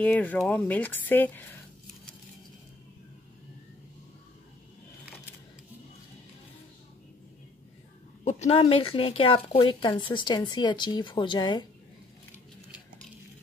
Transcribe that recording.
ये raw milk से। उतना मिल्क लें कि आपको एक कंसिस्टेंसी अचीव हो जाए।